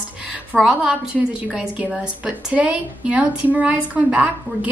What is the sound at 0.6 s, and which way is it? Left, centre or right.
A woman's voice, centre.